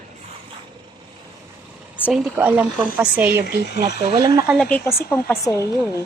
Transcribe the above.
So, hindi ko alam kung Paseo Gate na to. Walang nakalagay kasi kung Paseo eh.